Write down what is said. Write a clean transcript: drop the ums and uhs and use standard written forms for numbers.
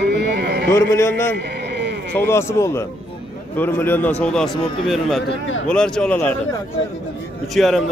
4 milliondan savdosi bo'ldi. 4 milliondan savdosi bo'libdi, berilmabdi. Bularchi olalardi. 3,5.